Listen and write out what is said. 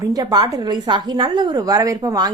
அப்படின்ற பாட்டு ரிலீஸ் ஆகி நல்ல ஒரு வரவேற்பை வாங்கி.